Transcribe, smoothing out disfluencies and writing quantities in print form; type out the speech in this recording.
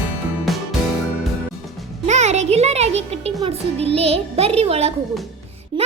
ನಾ ರೆಗ್ಯುಲರ್ ಆಗಿ ಕಟ್ಟಿಂಗ್ ಮಾಡಿಸೋದಿಲ್ಲೇ. ಬರ್ರಿ, ಒಳಗೆ ಹೋಗೋಣ.